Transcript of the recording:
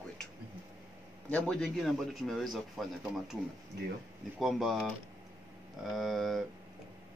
Kwetu. Jambo jingine ambalo tumeweza kufanya kama tume ni kwamba.